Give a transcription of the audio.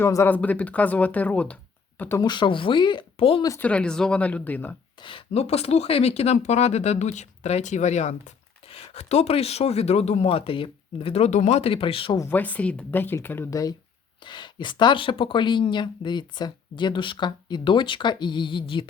Вам зараз буде підказувати род, тому що ви повністю реалізована людина. Ну, послухаємо, які нам поради дадуть третій варіант. Хто прийшов від роду матері? Від роду матері прийшов весь рід, декілька людей. І старше покоління, дивіться, дідушка, і дочка, і її дід.